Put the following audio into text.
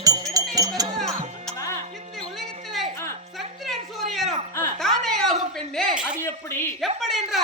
பெண்ணே பருவதா, இந்த உலகத்திலே சந்திரன் சூரியனும் தானே ஆகும் பெண்ணே. அது எப்படி? எப்படி என்றால்.